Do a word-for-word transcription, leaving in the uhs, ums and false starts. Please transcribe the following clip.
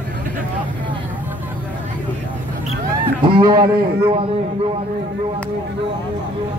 जियो वाले।